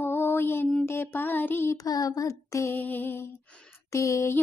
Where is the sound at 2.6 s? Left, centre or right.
Left.